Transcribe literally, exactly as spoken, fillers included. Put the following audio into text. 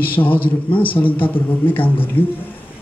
सहज रूपमा सरलतापूर्वक नै काम गरियो।